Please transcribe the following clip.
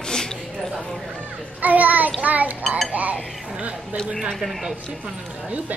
They were not gonna go sleep on the new bed.